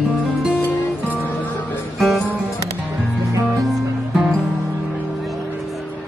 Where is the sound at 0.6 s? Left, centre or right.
Left.